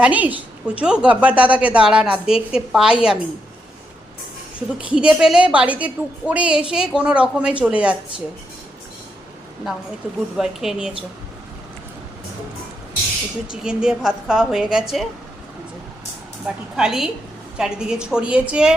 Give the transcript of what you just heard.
জানিস পুচু, গব্বর দাদাকে দাঁড়া না দেখতে পাই আমি। শুধু খিদে পেলে বাড়িতে টুক করে এসে কোনো রকমে চলে যাচ্ছে। না, এই তো গুড বয়, খেয়ে নিয়েছো। একটু চিকেন দিয়ে ভাত খাওয়া হয়ে গেছে, বাটি খালি, চারিদিকে ছড়িয়েছে।